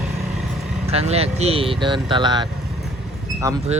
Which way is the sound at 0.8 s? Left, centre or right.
Right.